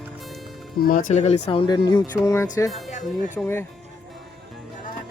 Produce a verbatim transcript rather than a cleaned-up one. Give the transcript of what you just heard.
মা ছেলেকালী সাউন্ডের নিউ চোং আছে, নিউ চোঙে।